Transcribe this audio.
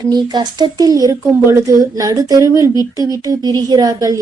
நீ கஷ்டத்தில் இருக்கும் பொழுது நடுத்தெருவில் விட்டு விட்டு பிரிகிறார்கள்.